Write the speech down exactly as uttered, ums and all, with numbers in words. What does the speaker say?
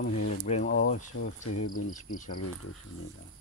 Here, bring all souls to heaven, especially those in need.